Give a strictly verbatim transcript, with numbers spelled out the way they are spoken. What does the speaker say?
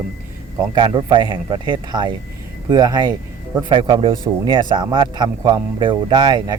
มของการรถไฟแห่งประเทศไทย เพื่อให้รถไฟความเร็วสูงเนี่ยสามารถทำความเร็วได้นะ